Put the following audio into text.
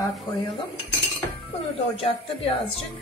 Koyalım. Bunu da ocakta birazcık.